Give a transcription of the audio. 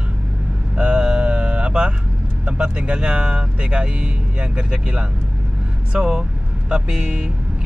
Apa? Tempat tinggalnya TKI yang kerja kilang. So, tapi.